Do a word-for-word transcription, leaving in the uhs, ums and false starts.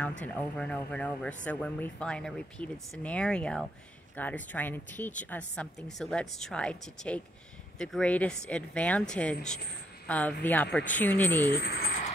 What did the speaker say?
Mountain over and over and over. So when we find a repeated scenario, God is trying to teach us something. So let's try to take the greatest advantage of the opportunity.